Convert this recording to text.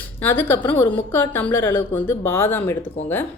அதுக்கப்புறம் ஒரு 3/4 டம்ளர் அளவுக்கு வந்து பாதாம் எடுத்துக்கோங்க.